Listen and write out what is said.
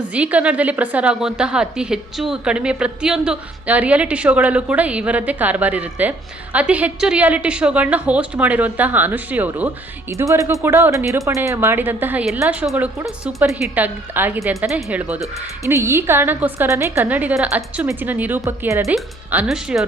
ಜೀ ಕನ್ನಡದಲ್ಲಿ ಪ್ರಸಾರ ಆಗುವಂತಹ ಅತಿ ಹೆಚ್ಚು ಕಡಿಮೆ ಪ್ರತಿಯೊಂದು ರಿಯಾಲಿಟಿ ಶೋಗಳಲ್ಲೂ ಕೂಡ ಇವರದ್ದೇ ಕಾರ್ಬಾರ್ ಇರುತ್ತೆ. ಅತಿ ಹೆಚ್ಚು ರಿಯಾಲಿಟಿ ಶೋಗಳನ್ನ ಹೋಸ್ಟ್ ಮಾಡಿರುವಂತಹ ಅನುಶ್ರೀ ಅವರು ಇದುವರೆಗೂ ಕೂಡ ಅವರ ನಿರೂಪಣೆ ಮಾಡಿದಂತಹ ಎಲ್ಲ ಶೋಗಳು ಕೂಡ ಸೂಪರ್ ಹಿಟ್ ಆಗಿದೆ ಅಂತಲೇ ಹೇಳ್ಬೋದು. ಇನ್ನು ಈ ಕಾರಣಕ್ಕೋಸ್ಕರನೇ ಕನ್ನಡಿಗರ ಅಚ್ಚುಮೆಚ್ಚಿನ ನಿರೂಪಕಿಯರಲ್ಲಿ ಅನುಶ್ರೀ ಅವರು.